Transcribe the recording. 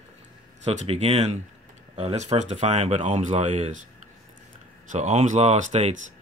So to begin, let's first define what Ohm's law is. So Ohm's law states